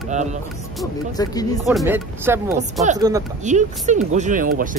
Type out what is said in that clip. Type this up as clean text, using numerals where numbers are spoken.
あ、まあ、めっちゃ気にする。これめっちゃもう抜群だった。言うくせに50円オーバーして。